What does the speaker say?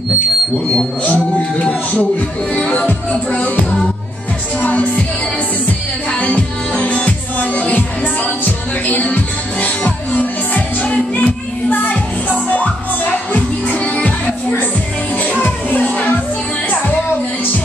One more. So 11, so 11.